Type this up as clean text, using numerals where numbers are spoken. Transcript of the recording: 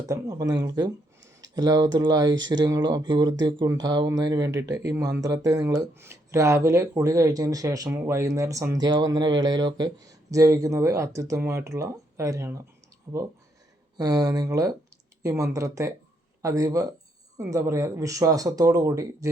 അപ്പോൾ നിങ്ങൾക്ക് എല്ലാവിധത്തിലുള്ള ഐശ്വര്യങ്ങളും അഭിവൃദ്ധിയൊക്കെ ഉണ്ടാവുന്നതിന് വേണ്ടിയിട്ട് ഈ മന്ത്രത്തെ നിങ്ങൾ രാവിലെ കുളി കഴിഞ്ഞതിന് ശേഷം വൈകുന്നേരം സന്ധ്യാവന്ദന വേളയിലൊക്കെ ജപിക്കുന്നത് അത്യുത്തമമായിട്ടുള്ള കാര്യമാണ്. അപ്പോൾ നിങ്ങൾ ഈ മന്ത്രത്തെ അതീവ എന്താ പറയുക വിശ്വാസത്തോടു കൂടി.